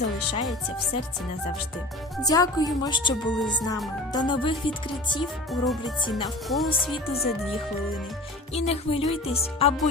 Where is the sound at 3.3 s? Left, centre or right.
Centre.